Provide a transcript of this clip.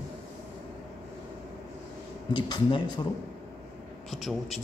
이게 붙나요, 서로? 붙죠.